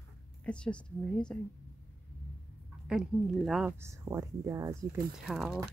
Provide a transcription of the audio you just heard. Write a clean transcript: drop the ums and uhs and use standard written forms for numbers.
It's just amazing. And he loves what he does. You can tell.